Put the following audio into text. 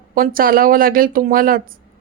पण चालावं लागेल तुम्हालाच.